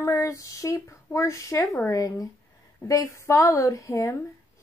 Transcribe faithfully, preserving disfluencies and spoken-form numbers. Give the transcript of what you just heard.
Farmer's sheep were shivering. They followed him.